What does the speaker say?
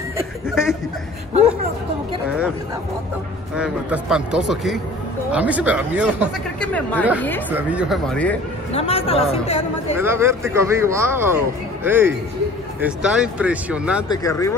Como quiera una foto. Ay, está espantoso aquí. A mí se me da miedo. ¿No se cree que me mareé? Mira, a mí yo me mareé. Nada más hasta la cinta ya nomás. Me da vértigo, amigo. Wow. Hey, está impresionante aquí arriba.